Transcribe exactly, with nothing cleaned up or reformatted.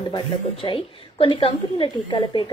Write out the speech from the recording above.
అందుబాటులోకి వచ్చాయి. కొన్ని కంపెనీల టీకాలపై.